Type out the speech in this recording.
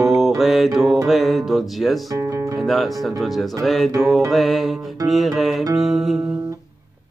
Ré, do, ré, do dièse. هنا c'est un do dièse. Ré, do, ré, mi, ré, mi.